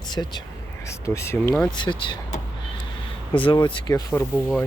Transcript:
117, заводське фарбування.